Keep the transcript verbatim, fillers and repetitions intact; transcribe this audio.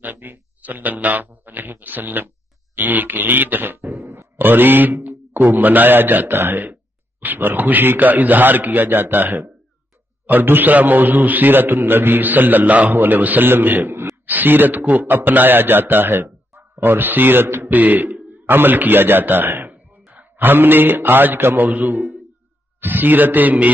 नबी सल्लल्लाहु अलैहि वसल्लम ये एक ईद है और ईद को मनाया जाता है, उस पर खुशी का इजहार किया जाता है। और दूसरा मौजू सीरतुन नबी सल्लल्लाहु अलैहि वसल्लम है, सीरत को अपनाया जाता है और सीरत पे अमल किया जाता है। हमने आज का मौजू सीरत।